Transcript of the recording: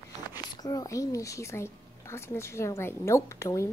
This girl, Amy, she's like, Bossy Mr. I was like, nope, don't even.